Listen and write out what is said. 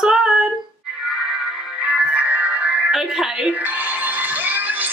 One. Okay.